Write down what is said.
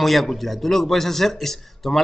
Muy aculturada. Tú lo que puedes hacer es tomar